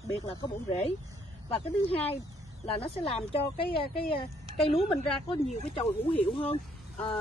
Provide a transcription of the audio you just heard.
Biệt là có bộ rễ. Và cái thứ hai là nó sẽ làm cho cái cây lúa mình ra có nhiều cái chồi hữu hiệu hơn.